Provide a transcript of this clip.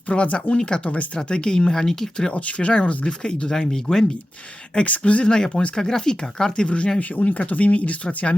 Wprowadza unikatowe strategie i mechaniki, które odświeżają rozgrywkę i dodają jej głębi. Ekskluzywna japońska grafika. Karty wyróżniają się unikatowymi ilustracjami.